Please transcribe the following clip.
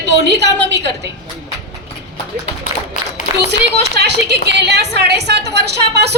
दोन्ही कामं मी करते. दुसरी गोष्ट अशी की गेल्या 7.5 वर्षापासून.